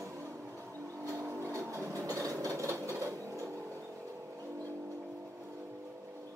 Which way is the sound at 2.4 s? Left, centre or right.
Right.